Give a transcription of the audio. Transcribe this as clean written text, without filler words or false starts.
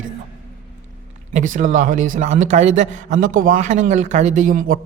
നബി സല്ലല്ലാഹു അലൈഹി വസല്ലം അന്ന് അന്നൊക്കെ വാഹനങ്ങൾ കഴുതയും.